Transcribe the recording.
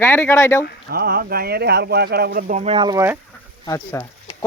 গাঁয়েরই কাড়া এটাও? হ্যাঁ, গাঁয়েরই হাল বয়া কাড়া, পুরো দমে হাল বয়। আচ্ছা।